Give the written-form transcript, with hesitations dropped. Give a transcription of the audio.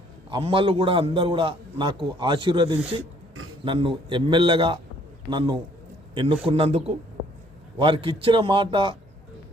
అమ్మలు కూడా అందరూ కూడా నాకు ఆశీర్వదించి నన్ను ఎమ్మెల్యేగా నన్ను ఎన్నుకున్నందుకు వారికి ఇచ్చిన మాట.